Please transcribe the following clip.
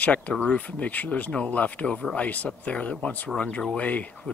Check the roof and make sure there's no leftover ice up there that once we're underway would